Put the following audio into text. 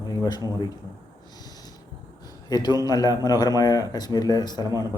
അല്ലെങ്കിൽ വിഷമം അറിയിക്കുന്നു. ഏറ്റവും നല്ല മനോഹരമായ കശ്മീരിലെ സ്ഥലമാണ്.